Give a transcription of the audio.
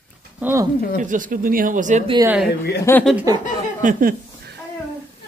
अँ, जसको दुनियाँमा बसे त्यही आयो।